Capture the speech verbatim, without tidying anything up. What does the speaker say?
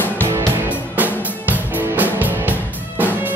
(no speech)